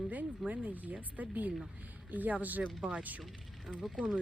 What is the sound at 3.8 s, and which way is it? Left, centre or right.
Speech, centre.